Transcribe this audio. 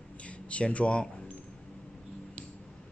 先装。